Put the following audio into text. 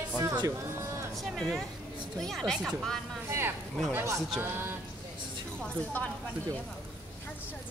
19。 ใช่ไหมเฮ้ยอยากได้กลับบ้านมาก 没有了，19。 ขอซื้อตอนวันนี้ได้แบบ